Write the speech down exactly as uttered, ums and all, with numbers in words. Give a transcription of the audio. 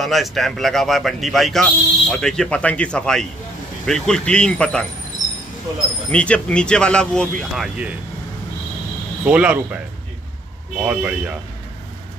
Stamp लगा हुआ है बंटी भाई का। और देखिए पतंग की सफाई, बिल्कुल क्लीन पतंग। नीचे नीचे वाला वो भी, हाँ ये सोलह रुपए, बहुत बढ़िया।